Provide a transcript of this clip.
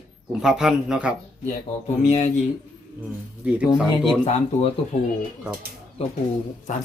กุมภาพันธ์เนาะครับ แยกออกตัวเมียยี่ 23 ตัวเมีย ตัว 23 ตัวตัวผู้ ครับ ตัวผู้